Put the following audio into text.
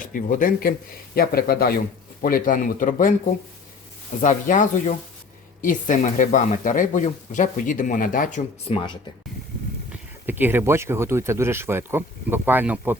Півгодинки я перекладаю в поліетиленову торбинку, зав'язую і з цими грибами та рибою вже поїдемо на дачу смажити. Такі грибочки готуються дуже швидко, буквально по